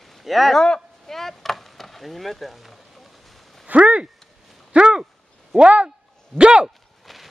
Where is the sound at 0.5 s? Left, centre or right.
Centre.